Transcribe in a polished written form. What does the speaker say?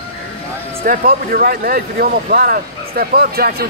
Step up with your right leg for the omoplata. Step up, Jackson.